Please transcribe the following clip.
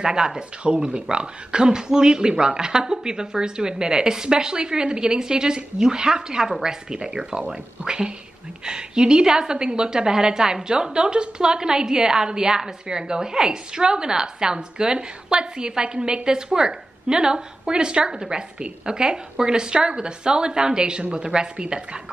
I got this totally wrong, completely wrong. I will be the first to admit it. Especially if you're in the beginning stages, you have to have a recipe that you're following, okay? Like, you need to have something looked up ahead of time. Don't just pluck an idea out of the atmosphere and go, hey, stroganoff sounds good. Let's see if I can make this work. No, no, we're gonna start with a recipe, okay? We're gonna start with a solid foundation with a recipe that's got